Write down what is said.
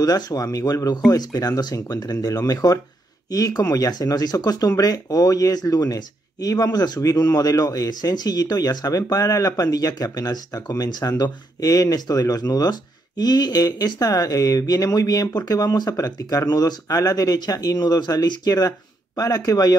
Su amigo el brujo, esperando se encuentren de lo mejor. Y como ya se nos hizo costumbre, hoy es lunes y vamos a subir un modelo sencillito, ya saben, para la pandilla que apenas está comenzando en esto de los nudos. Y esta viene muy bien porque vamos a practicar nudos a la derecha y nudos a la izquierda para que vaya